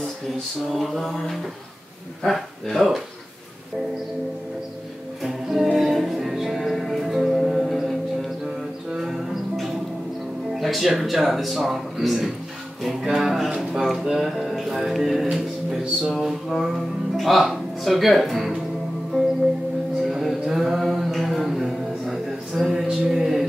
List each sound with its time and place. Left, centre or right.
0.7 s speech: centre
5.2 s music: centre
8.9 s music: centre
10.5 s speech: centre
15.8 s music: centre
16.2 s speech: centre
20.0 s mantra: centre